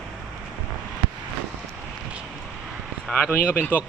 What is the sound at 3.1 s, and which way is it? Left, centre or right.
Speech, left.